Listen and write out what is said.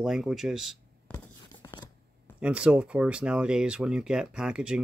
Languages. And so, of course, nowadays when you get packaging